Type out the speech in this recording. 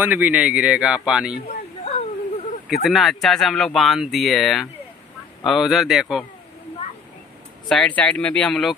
बूंद भी नहीं गिरेगा पानी। कितना अच्छा से हम लोग बांध दिए हैं। और उधर देखो साइड साइड में भी हम लोग।